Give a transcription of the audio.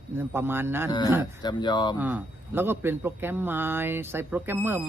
ประมาณนั้น จำยอม แล้วก็เปลี่ยนโปรแกรมใหม่ใส่โปรแกรมเมอร์